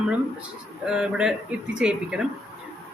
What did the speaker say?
നമ്മളും ഇവിടെ ഇരുത്തി ചെയ്യിപ്പിക്കണം.